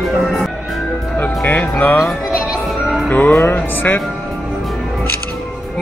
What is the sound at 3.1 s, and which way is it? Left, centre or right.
Music, left.